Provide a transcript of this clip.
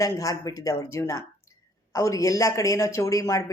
ಆಗಿಬಿಟ್ಟಿದೆ ಅವ್ರ ಜೀವನ. ಅವರು ಎಲ್ಲ ಕಡೆ ಏನೋ ಚೌಡಿ ಮಾಡಿಬಿಟ್ಟು.